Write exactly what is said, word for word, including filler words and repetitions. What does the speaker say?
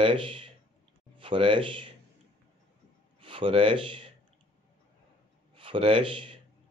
Fresh, fresh, fresh, fresh.